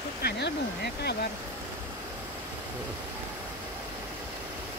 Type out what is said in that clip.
खाने ढुङ्गा कहाँ।